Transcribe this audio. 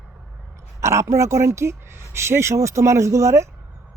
আর আপনারা করেন কি, সেই সমস্ত মানুষগুলারে।